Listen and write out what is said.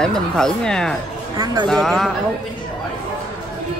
Để mình thử nha. Ăn rồi về chạy bộ.